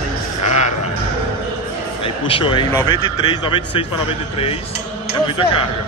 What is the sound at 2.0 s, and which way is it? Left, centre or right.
Speech, centre.